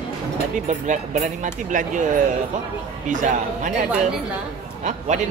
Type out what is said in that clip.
Tapi berani mati belanja apa? Pizza. Mana ada? Lah. Ha? Wadin.